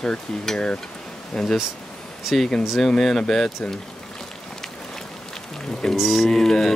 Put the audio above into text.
Turkey here, and just see, you can zoom in a bit and you can see that.